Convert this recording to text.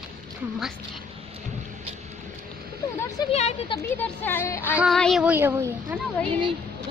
मस्त है। तो उधर से भी आए थे तभी इधर से आए। हाँ ये वही है, वही है ना, वही।